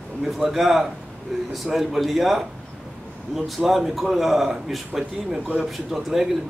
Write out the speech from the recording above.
מפלגה ישראל בעלייה נוצלה מכל המשפטים, מכל הפשיטות רגל.